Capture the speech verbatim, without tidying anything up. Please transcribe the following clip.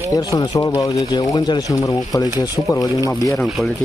તેરસો ને સોળ ભાવ છે. ઓગણચાલીસ નંબર મગફળી છે, સુપર વજનમાં બિયારણ ક્વોલિટી.